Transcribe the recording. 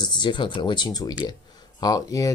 直接看可能会清楚一点。好，因为。